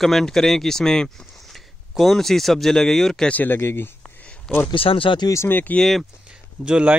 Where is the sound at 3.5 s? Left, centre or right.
Left.